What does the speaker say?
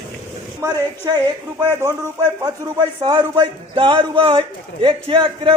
101 रुपये, 2 रुपये, 5 रुपये, 6 रुपये, 10 रुपये, 111.